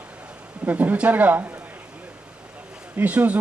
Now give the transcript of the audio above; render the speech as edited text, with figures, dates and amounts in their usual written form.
ఫ్యూచర్గా issues.